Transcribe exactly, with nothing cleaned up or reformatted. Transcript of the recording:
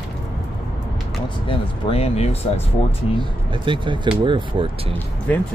Once again, it's brand new, size fourteen. I think I could wear a fourteen. Vintage.